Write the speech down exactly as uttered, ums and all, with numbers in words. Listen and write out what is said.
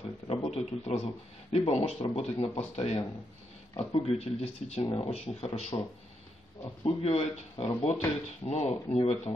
Работает ультразвук, либо может работать на постоянно. Отпугиватель действительно очень хорошо отпугивает, работает, но не в этом.